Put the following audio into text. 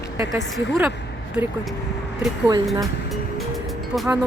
Якась фігура прикольна. Погано.